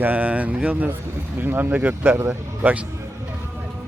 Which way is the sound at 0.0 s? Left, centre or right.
Right.